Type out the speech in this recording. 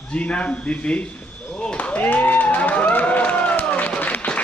Gina DP.